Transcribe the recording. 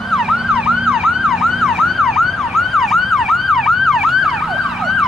(no speech)